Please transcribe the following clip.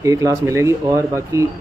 ए class मिलेगी। और बाकी।